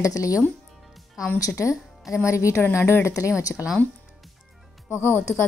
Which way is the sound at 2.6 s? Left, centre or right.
Left.